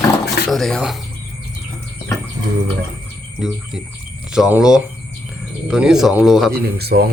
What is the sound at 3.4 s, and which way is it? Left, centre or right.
Speech, centre.